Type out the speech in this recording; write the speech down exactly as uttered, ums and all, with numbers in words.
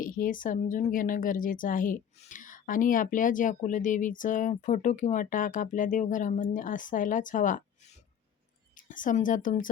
हे समजून घेणं गरजेचं आहे. आणि आपल्या ज्या कुलदेवीचं फोटो किंवा टाक आपल्या देवघरामध्ये असायलाच हवा. समजा तुमचं.